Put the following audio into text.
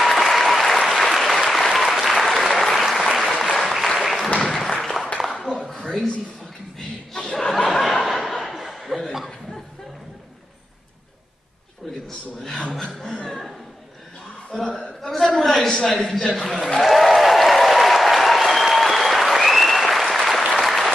What a crazy fucking bitch. Really? Should probably get this sorted out. But that was Emerald Ace, ladies and gentlemen.